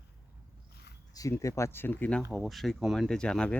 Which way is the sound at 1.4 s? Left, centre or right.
Left.